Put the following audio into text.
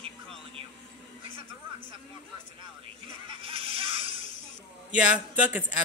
Keep calling you. Except the rocks have more personality. Yeah, Ducket's